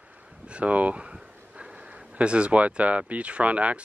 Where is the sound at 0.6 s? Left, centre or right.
Right.